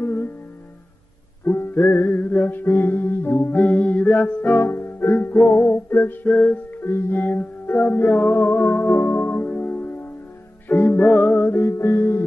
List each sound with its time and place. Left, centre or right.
0.0 s music: left
1.4 s music: left
4.5 s music: left
6.2 s music: left
6.8 s music: left